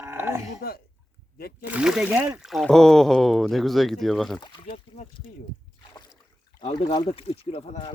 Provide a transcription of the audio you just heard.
Burada İyi de gel. Oh. Oo, ne güzel gidiyor bakın. Güzel turna çıkıyor. Aldık aldık 3 kilo falan.